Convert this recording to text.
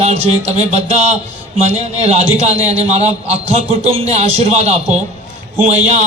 છે. તમે બધા મને અને રાધિકાને અને મારા આખા કુટુંબને આશીર્વાદ આપો. હું અહીંયા.